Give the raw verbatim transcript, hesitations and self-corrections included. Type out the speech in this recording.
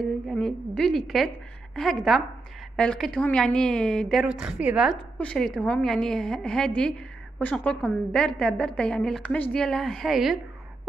يعني deux liquettes هكذا، لقيتهم يعني داروا تخفيضات وشريتهم. يعني هادي واش نقول لكم باردة باردة، يعني القماش ديالها هايل.